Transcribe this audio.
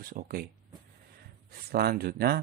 Terus oke. Selanjutnya